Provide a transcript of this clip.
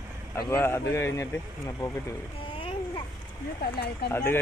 അപ്പോൾ അത് കഴിഞ്ഞിട്ട് പോക്കറ്റ് പോയി. അത്.